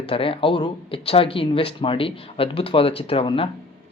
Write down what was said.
ಅವರು ಹೆಚ್ಚಾಗಿ ಇನ್ವೆಸ್ಟ್ ಮಾಡಿ ಅದ್ಭುತವಾದ ಚಿತ್ರವನ್ನು.